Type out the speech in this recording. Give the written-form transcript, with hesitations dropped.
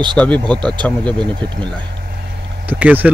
उसका भी बहुत अच्छा मुझे बेनिफिट मिला है। तो कैसे?